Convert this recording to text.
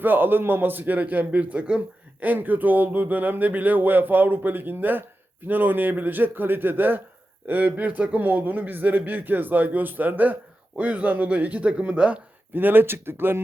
Alınmaması gereken bir takım. En kötü olduğu dönemde bile UEFA Avrupa Ligi'nde final oynayabilecek kalitede bir takım olduğunu bizlere bir kez daha gösterdi. O yüzden dolayı iki takımı da finale çıktıklarını